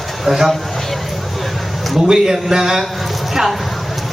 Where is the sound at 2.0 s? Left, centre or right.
Centre.